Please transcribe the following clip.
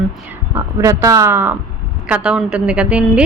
వ్రత కథ ఉంటుంది కదండి.